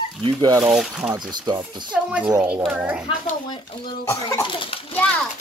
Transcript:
You got all kinds of stuff to So much draw paper. on. Papa went a little crazy. Yeah.